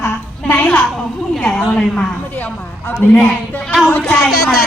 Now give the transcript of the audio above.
ไหนล่ะของทุ่งใหญ่เอาอะไรมา ไม่ได้เอามา เอา แน่เอาใจมา